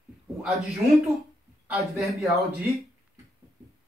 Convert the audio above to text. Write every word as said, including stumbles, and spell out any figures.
O adjunto adverbial de